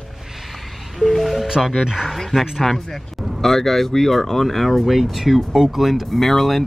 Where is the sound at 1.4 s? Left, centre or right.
Centre.